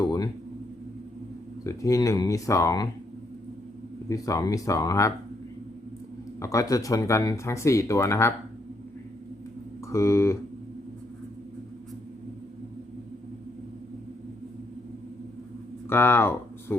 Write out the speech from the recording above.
0สูตรที่ 1 มี 2สูตรที่ 2 มี 2 ครับ แล้วก็จะชนกันทั้ง 4 ตัวนะครับ คือ 9